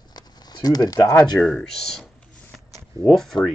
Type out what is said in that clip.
To the Dodgers. Wolfrey.